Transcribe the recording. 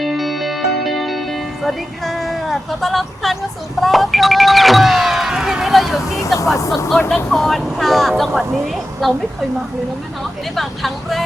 สวัสดีค่ะ ขอต้อนรับทุกท่านเข้าสู่ปลาเพลินทีนี้เราอยู่ที่จังหวัดสกลนครค่ะ จังหวัดนี้เราไม่เคยมาเลยนะแม่เนาะนี่มาครั้งแรก